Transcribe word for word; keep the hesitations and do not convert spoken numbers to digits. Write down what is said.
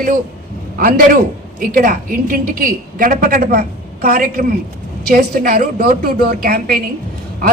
అందరూ ఇక్కడ ఇంటింటికి గడప గడప కార్యక్రమం చేస్తున్నారు, door to door campaigning.